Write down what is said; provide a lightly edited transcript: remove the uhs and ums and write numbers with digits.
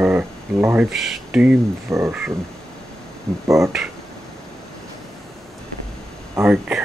Live Steam version, but I